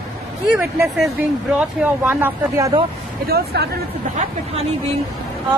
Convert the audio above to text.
Key witnesses being brought here one after the other. It all started with Siddharth Pithani being